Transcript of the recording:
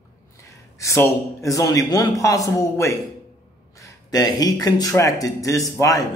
So there's only one possible way that he contracted this virus.